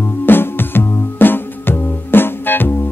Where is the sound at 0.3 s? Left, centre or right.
Left.